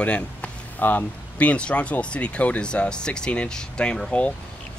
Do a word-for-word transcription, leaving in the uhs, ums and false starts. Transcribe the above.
It in. Um, being Strongsville City Code is a sixteen inch diameter hole.